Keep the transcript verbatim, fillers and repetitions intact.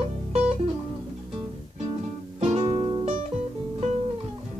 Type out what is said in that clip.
(no speech)